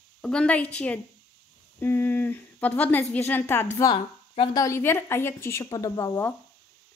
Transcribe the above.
Oglądajcie Podwodne Zwierzęta 2. Prawda, Oliwier? A jak ci się podobało?